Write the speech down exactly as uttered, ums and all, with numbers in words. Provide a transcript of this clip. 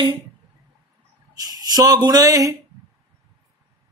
સગુણૈ.